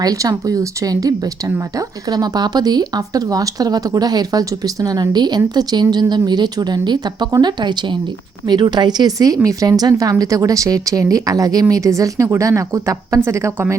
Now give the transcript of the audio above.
Mild shampoo use చేయండి, best అనమాట. ఇక్కడ మా పాపది ఆఫ్టర్ వాష్ తర్వాత కూడా హెయిర్ ఫాల్ చూపిస్తున్నానండి. ఎంత చేంజ్ ఉందో మీరే చూడండి. తప్పకుండా ట్రై చేయండి. మీరు ట్రై చేసి మీ ఫ్రెండ్స్ అండ్ ఫ్యామిలీతో కూడా షేర్ చేయండి. అలాగే మీ రిజల్ట్ని కూడా నాకు తప్పనిసరిగా కామెంట్.